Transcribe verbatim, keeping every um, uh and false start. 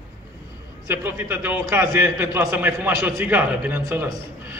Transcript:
Se profită de ocazie pentru a se mai fuma și o țigară, bineînțeles.